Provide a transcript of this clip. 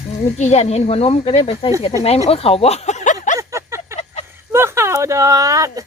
เมื่อกี้ย่านเห็นหัวนมก็ได้ไปใส่เสียทางไหนมันโอ้ยเขาบ่ บ่เข้าดอก